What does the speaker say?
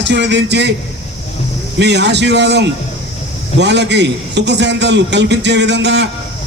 ఆశీర్వదించి మీ ఆశీర్వాదం వాళ్ళకి సుఖశాంతాలు కల్పించే విధంగా.